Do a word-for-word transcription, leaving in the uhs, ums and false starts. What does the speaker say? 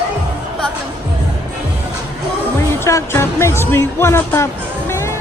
Fuck them. When you chop chop makes me wanna pop.